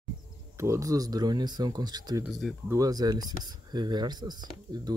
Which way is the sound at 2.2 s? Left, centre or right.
Centre.